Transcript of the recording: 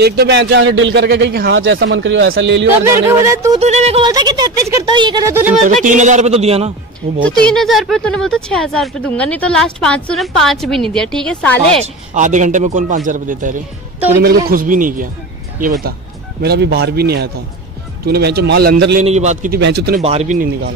एक तो बहन यहाँ से डील करके गई कि हाँ जैसा मन करियो ऐसा ले लियो। तो मेरे को बोला तूने मेरे को बोलता कि तेज करता हूँ ये करता, तूने बोलता 3000 रुपए तो दिया ना, वो बहुत। तो 3000 रुपए तूने बोलता 6000 रुपए दूंगा, नहीं तो लास्ट 5 तूने 5 भी नहीं दिया, ठीक है साले। आधे घंटे में कौन 5000 रुपए देता है रे? तो तूने मेरे को खुश भी नहीं किया, ये बता। मेरा भी बाहर भी नहीं आया था, तूने बहन माल अंदर लेने की बात की थी, बहन तूने बाहर भी नहीं निकाला।